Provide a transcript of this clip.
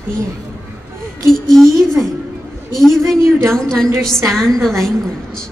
है कि even you don't understand the language.